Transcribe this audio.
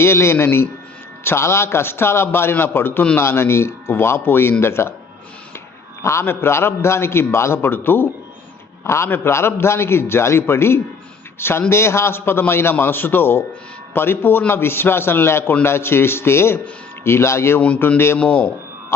చేయలేనని, చాలా కష్టాల బారిన పడుతున్నానని వాపోయిందట. ఆమె ప్రారబ్ధానికి బాధపడుతూ, ఆమె ప్రారబ్ధానికి జాలిపడి సందేహాస్పదమైన మనసుతో పరిపూర్ణ విశ్వాసం లేకుండా చేస్తే ఇలాగే ఉంటుందేమో.